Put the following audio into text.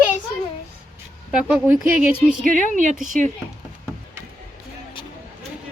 Geçmiş. Bak bak, uykuya geçmiş, görüyor musun yatışı?